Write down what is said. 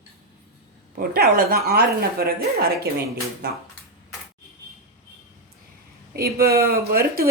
போட்டு அவ்வளோதான். ஆறுன பிறகு அரைக்க வேண்டியது தான். இப்போ வறுத்து.